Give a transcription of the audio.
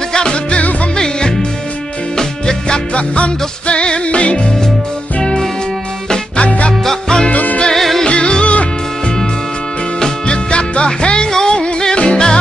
You got to do for me. You got to understand me. I got to understand you. You got to hang on in there.